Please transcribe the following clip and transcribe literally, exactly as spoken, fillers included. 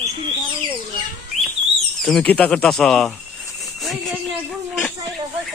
তুমি কিতা করতাছ?